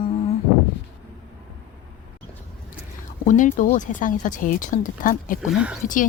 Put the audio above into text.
오늘도 세상에서 제일 추운 듯한 애꾸는 유지은.